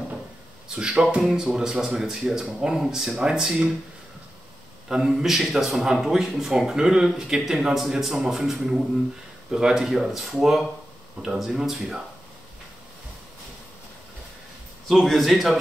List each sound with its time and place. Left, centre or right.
0.7 s a man's voice: centre
4.8 s a man's voice: centre
14.9 s a man's voice: centre